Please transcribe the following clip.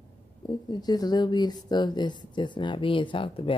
This is just a little bit of stuff that's just not being talked about.